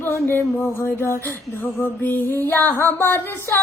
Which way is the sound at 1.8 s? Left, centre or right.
Left.